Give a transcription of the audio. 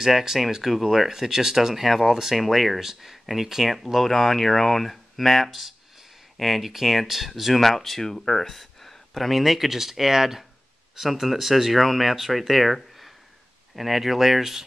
Exact same as Google Earth. It just doesn't have all the same layers, and you can't load on your own maps, and you can't zoom out to Earth. But I mean, they could just add something that says your own maps right there and add your layers.